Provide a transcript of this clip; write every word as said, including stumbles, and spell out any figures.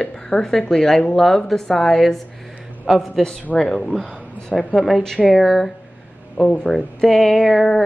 Perfectly. I love the size of this room. So I put my chair over there.